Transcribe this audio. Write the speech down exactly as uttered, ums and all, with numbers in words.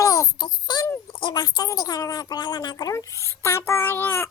গেছে, দেখছেন? এই বাসটা যদি খারাপ হয় পরে আল্লাহ না করুন। তারপর।